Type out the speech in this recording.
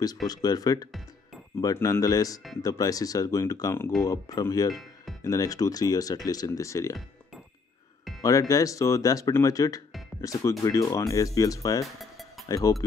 Rupees per square feet, but nonetheless the prices are going to go up from here in the next 2-3 years at least in this area. Alright guys, so that's pretty much it. It's a quick video on ASBL Spire. I hope